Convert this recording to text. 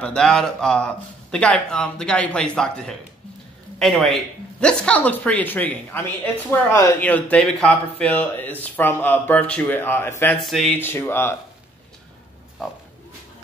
That the guy who plays Doctor Who. Anyway, this kind of looks pretty intriguing. I mean, it's where you know, David Copperfield is from birth to infancy to. Oh.